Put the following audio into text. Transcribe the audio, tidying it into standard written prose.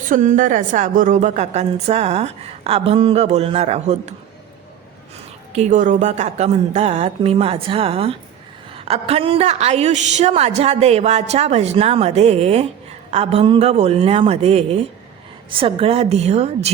सुंदर असा गोरोबा काकांचा अभंग बोलणार आहोत की गोरोबा काका म्हणतात, मी माझा अखंड आयुष्य माझ्या देवाच्या भजनामध्ये, अभंग बोलण्यामध्ये सगळा ध्येय.